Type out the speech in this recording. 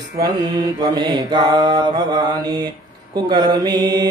त्वमेका Bhavani कुकर्मी.